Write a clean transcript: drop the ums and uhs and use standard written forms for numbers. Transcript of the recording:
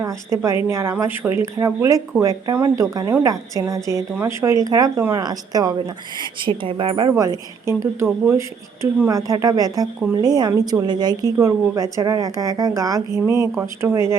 আসতে পারিনি। আর আমার শরীর খারাপ বলে খুব একটা আমার দোকানেও ডাকছে না যে তোমার শরীর খারাপ, তোমার আসতে হবে না, সেটাই বারবার বলে। কিন্তু তবুও একটু মাথাটা ব্যথা কমলেই আমি চলে যাই। কী করবো, বেচারার একা একা গা ঘেমে কষ্ট হয়ে যায়।